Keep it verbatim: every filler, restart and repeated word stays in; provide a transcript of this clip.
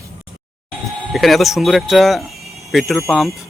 এখানে এত সুন্দর একটা পেট্রোল পাম্প।